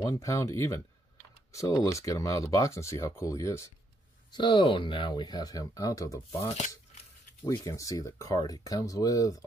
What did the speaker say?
1 pound even. So let's get him out of the box and see how cool he is. So now we have him out of the box. We can see the card he comes with.